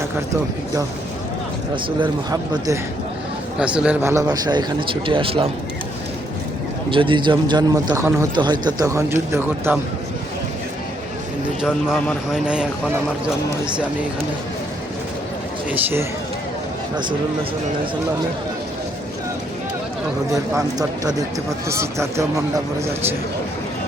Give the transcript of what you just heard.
থাকার তৌফিক দাও। রাসূলের মহাব্বতে, রাসূলের ভালোবাসা এখানে ছুটে আসলাম। যদি জন্ম তখন হতো, হয়তো তখন যুদ্ধ করতাম, কিন্তু জন্ম আমার হয় নাই। এখন আমার জন্ম হয়েছে, আমি এখানে এসে রাসূলুল্লাহ সাল্লাল্লাহু আলাইহি সাল্লামের ওহুদের প্রান্তরটা দেখতে পাচ্তেছি, তাতেও মনটা ভরে যাচ্ছে।